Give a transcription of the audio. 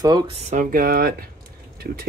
Folks, I've got 2